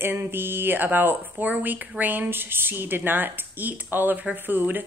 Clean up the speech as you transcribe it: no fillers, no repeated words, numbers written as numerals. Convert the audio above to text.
In the about 4-week range, she did not eat all of her food.